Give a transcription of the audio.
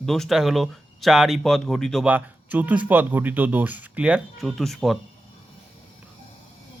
দোষটা হলো চারিপদ ঘটিত বা চতুষ্পদ ঘটিত দোষ। ক্লিয়ার? চতুষ্পদ।